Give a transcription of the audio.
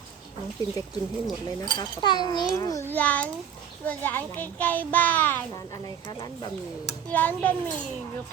น้องปินจะกินให้หมดเลยนะคะ ตอนนี้อยู่ร้านใกล้ๆบ้าน ร้านอะไรคะร้านบะหมี่ ร้านบะหมี่อยู่